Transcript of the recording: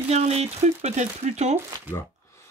Bien les trucs peut-être plus tôt. Là.